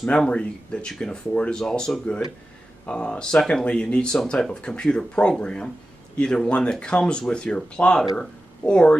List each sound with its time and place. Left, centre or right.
0.3 s speech: left